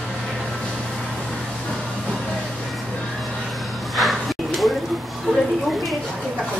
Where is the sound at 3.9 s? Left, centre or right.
Centre.